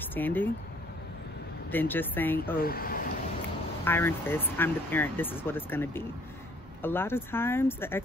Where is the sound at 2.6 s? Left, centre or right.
Left.